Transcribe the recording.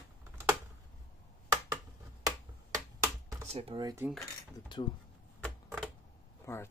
Separating the two parts.